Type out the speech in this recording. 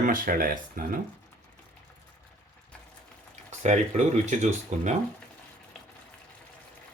మసాలా వేస్తున్నాను. ఒకసారి ఇప్పుడు రుచి చూసుకుందాం.